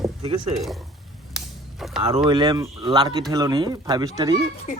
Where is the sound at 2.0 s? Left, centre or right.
Centre.